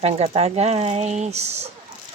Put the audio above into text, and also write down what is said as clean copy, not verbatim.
Ang gata, guys.